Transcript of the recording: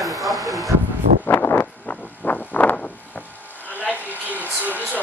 Come play with am. I like licking it, so this one.